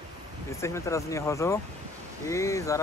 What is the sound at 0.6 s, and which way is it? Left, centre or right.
Speech, centre.